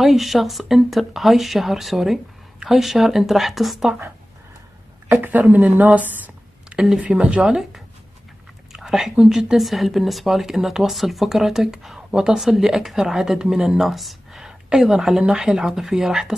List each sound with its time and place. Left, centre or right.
0.0 s speech: centre
5.0 s a sound: right
6.8 s speech: centre
8.7 s speech: centre